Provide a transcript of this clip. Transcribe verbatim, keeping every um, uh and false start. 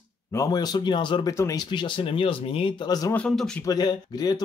No a můj osobní názor by to nejspíš asi neměl změnit, ale zrovna v tomto případě, kdy je to